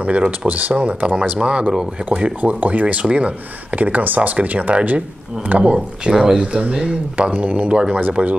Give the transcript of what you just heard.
Melhorou a disposição, né? Tava mais magro, corrigiu a insulina, aquele cansaço que ele tinha tarde, acabou. Tirou ele também. Não dorme mais depois.